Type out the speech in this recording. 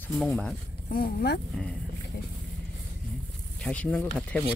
손목만. 손목만? 네. 오케이. 잘 심는 것 같아. 뭐.